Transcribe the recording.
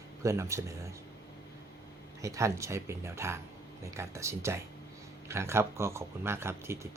เพื่อนำเสนอ ให้ท่านใช้เป็นแนวทางในการตัดสินใจ อีกครั้งครับก็ขอบคุณมากครับที่ติด